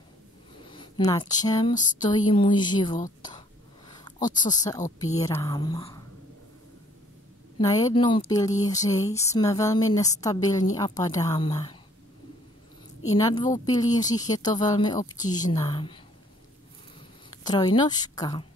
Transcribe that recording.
Na čem stojí můj život? O co se opírám? Na jednom pilíři jsme velmi nestabilní a padáme. I na dvou pilířích je to velmi obtížné. Trojnožka.